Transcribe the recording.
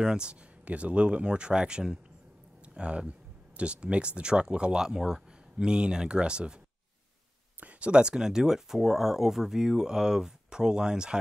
Clearance, gives a little bit more traction, just makes the truck look a lot more mean and aggressive. So that's going to do it for our overview of Proline's